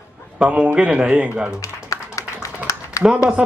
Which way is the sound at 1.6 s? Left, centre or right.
Left.